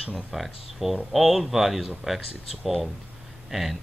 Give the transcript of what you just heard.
Of x for all values of x, it's called an.